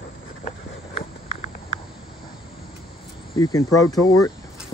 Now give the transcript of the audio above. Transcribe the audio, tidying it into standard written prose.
You can Pro Tour it.